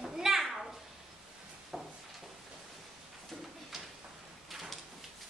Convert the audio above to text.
Now.